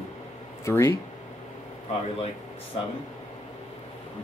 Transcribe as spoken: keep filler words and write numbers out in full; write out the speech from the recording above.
Three? Probably like seven.